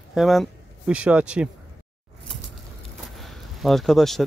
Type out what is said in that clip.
Hemen ışığı açayım. Arkadaşlar,